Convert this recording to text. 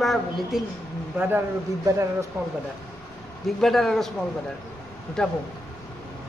Little brother আৰু big brother আৰু small brother, big brother আৰু স্মল ব্ৰাদাৰ, দুটা বৌক।